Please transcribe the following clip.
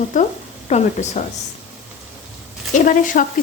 মতো tomato sauce. এবারে সব।